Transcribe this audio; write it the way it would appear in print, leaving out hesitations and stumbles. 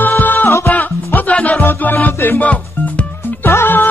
Hosana Ruodhwa nosimbo.